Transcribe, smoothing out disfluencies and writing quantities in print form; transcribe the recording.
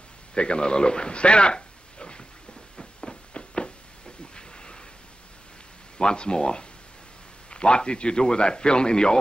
Take another look. Stand up! Once more. What did you do with that film in your